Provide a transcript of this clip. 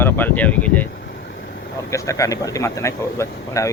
Party આવી ગઈ છે. ઓર્કેસ્ટ્રા કાની પાર્ટી માટે નહીં ખબર, બસ પણ આવી.